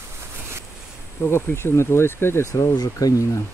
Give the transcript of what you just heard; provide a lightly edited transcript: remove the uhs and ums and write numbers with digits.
Только включил металлоискатель, сразу же конина.